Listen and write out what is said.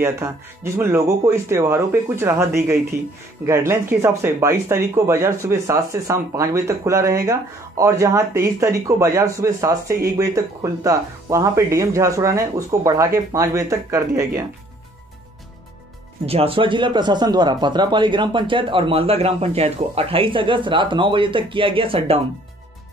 था, जिसमें लोगों को इस त्योहारों पे कुछ राहत दी गई थी। गाइडलाइंस के हिसाब से 22 तारीख को बाजार सुबह 7 से शाम 5 बजे तक खुला रहेगा और जहां 23 तारीख को बाजार सुबह 7 से 1 बजे तक खुलता, वहां पे डीएम झारसुगुड़ा ने उसको बढ़ा के 5 बजे तक कर दिया गया। झारसुगुड़ा जिला प्रशासन द्वारा पतरापाली ग्राम पंचायत और मालदा ग्राम पंचायत को 28 अगस्त रात 9 बजे तक किया गया शटडाउन।